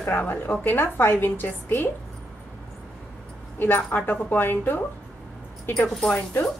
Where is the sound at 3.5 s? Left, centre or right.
Left.